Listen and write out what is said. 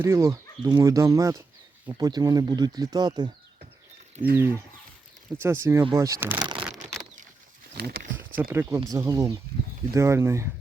Гріло, думаю, дам мед, бо потім вони будуть літати. І оця сім'я, бачите, от це приклад загалом ідеальної.